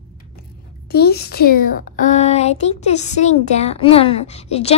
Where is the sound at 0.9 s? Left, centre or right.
Left.